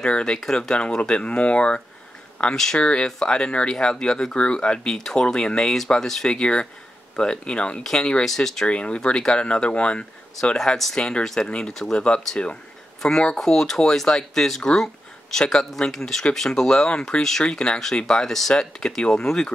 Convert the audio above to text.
They could have done a little bit more. I'm sure if I didn't already have the other Groot, I'd be totally amazed by this figure. But, you know, you can't erase history, and we've already got another one, so it had standards that it needed to live up to. For more cool toys like this Groot, check out the link in the description below. I'm pretty sure you can actually buy the set to get the old movie Groot.